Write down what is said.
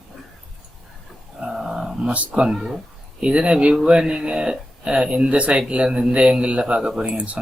மொஸ்கொண்டு இதில் வியூவை நீங்கள் எந்த சைட்லேருந்து எந்த ஏங்கிளில் பார்க்க போகிறீங்கன்னு.